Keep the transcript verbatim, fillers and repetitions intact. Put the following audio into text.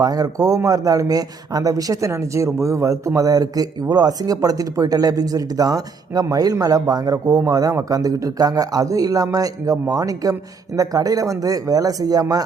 பயங்கர கோவமாக இருந்தாலுமே அந்த விஷயத்தை நினச்சி ரொம்பவே வருத்தமாக தான் இருக்குது. இவ்வளோ அசிங்கப்படுத்திட்டு போயிட்டல அப்படின்னு சொல்லிட்டு தான் இங்கே மயில் மேலே பயங்கர கோவமாக தான் உக்காந்துக்கிட்டு இருக்காங்க. அதுவும் இல்லாமல் இங்கே மாணிக்கம் இந்த கடையில் வந்து வேலை செய்யாமல்.